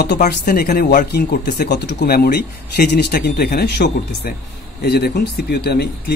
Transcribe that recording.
কত পার্সেন্ট এখানে ওয়ার্কিং করতেছে, কতটুকু মেমোরি, সেই জিনিসটা কিন্তু এখানে শো করতেছে। এই যে দেখুন, সিপিইউতে আমি ক্লিক।